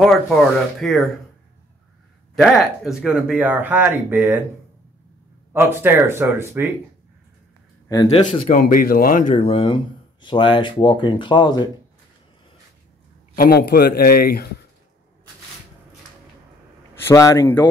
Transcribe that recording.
Hard part up here, that is going to be our hidey bed upstairs, so to speak. And this is going to be the laundry room slash walk-in closet. I'm going to put a sliding door.